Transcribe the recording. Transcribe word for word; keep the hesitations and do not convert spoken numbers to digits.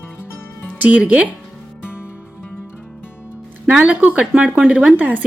ಜೀರಿಗೆ, ನಾಲ್ಕು ಕಟ್ ಮಾಡ್ಕೊಂಡಿರುವಂತಹ ಹಸಿ.